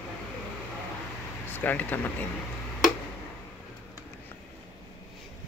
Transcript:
Sekarang kita matiin.